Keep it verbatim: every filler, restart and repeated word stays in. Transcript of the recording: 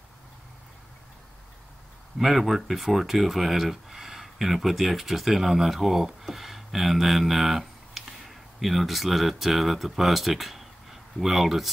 Might have worked before too if I had have, you know, put the extra thin on that hole and then, uh, you know, just let it, uh, let the plastic weld itself.